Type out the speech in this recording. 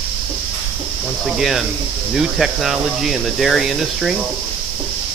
Once again, new technology in the dairy industry.